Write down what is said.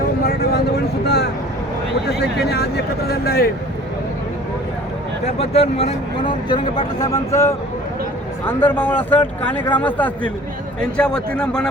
मराठा बांधवांनी सुद्धा मोठ्या संख्येने आज एकत्र झालेलं आहे. त्याबद्दल मनोज जरांगे पाटील साहेबांचं आंदर मावळ असत काणे ग्रामस्थ असतील यांच्या वतीनं मन.